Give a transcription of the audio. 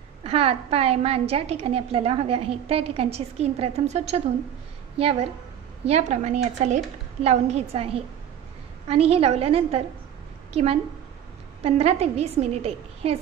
हात, पाय, मान ज्या ठिकाणी आपल्याला हवे आहे त्या ठिकाणची स्किन प्रथम स्वच्छ धुवून यावर याप्रमाणे याचा लेप लावून घ्यायचा आहे आणि हे लावल्यानंतर किमान 15 ते 20 मिनिटे हे.